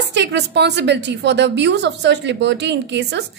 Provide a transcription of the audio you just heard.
Take responsibility for the abuse of such liberty in cases.